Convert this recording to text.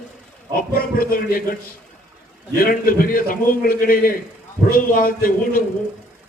அப்புறப்படுத்த வேண்டிய கட்சி. இரண்டு பெரிய சமூகங்களுக்கு இடையிலே பிளவுவாதத்தை.